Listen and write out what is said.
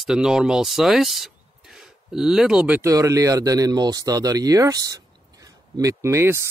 The normal size, a little bit earlier than in most other years. Mid-May.